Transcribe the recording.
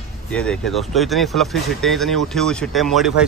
ये देखिए दोस्तों, इतनी फ्लफी सीटें, इतनी उठी हुई सीटें, मॉडिफाई।